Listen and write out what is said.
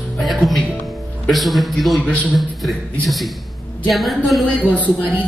Vaya conmigo. Verso 22 y verso 23. Dice así. Llamando luego a su marido.